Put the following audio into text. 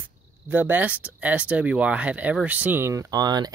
The best SWR I have ever seen on